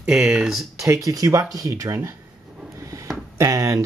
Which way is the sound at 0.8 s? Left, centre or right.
Right.